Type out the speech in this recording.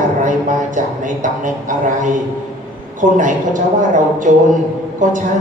อะไรมาจากในตำแหน่งอะไร คนไหนเขาจะว่าเราจนก็ช่าง